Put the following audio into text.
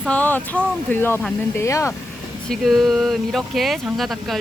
처음 들러봤는데요. 지금 이렇게 장가닭갈.